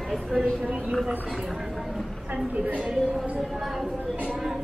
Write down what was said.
에스컬레이터를 이용하시면 한 계단을.